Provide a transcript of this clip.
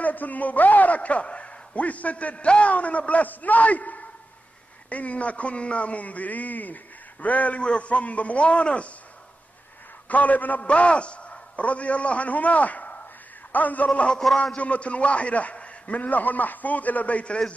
Mubarakah. We sent it down in a blessed night. Inna kunna mundhirin. Verily we are from the warners. قال ابن عباس رضي الله عنهما أنزل الله القرآن جملة واحدة من لوح المحفوظ إلى بيت العزة.